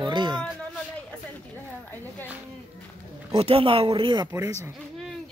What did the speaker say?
Aburrida. No, no le había sentido ese baile que... Usted anda aburrida por eso.